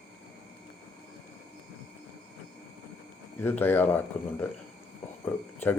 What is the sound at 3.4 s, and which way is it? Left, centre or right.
Speech, centre.